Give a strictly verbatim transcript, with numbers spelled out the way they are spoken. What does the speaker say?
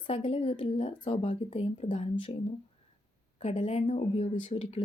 സകല വിധത്തിലുള്ള സൗഭാഗ്യത്തെയും പ്രദാനം ചെയ്യുന്നു. കടല എണ്ണ ഉപയോഗിച്ച് ഒരിക്കലും.